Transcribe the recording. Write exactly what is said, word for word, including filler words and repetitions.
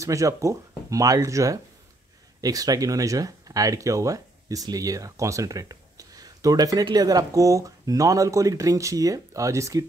इसमें जो आपको माल्ट जो है एक्सट्रैक्ट इन्होंने जो है ऐड किया हुआ है, इसलिए ये कॉन्सेंट्रेट। तो डेफिनेटली अगर आपको non alcoholic drink चाहिए जिसकी।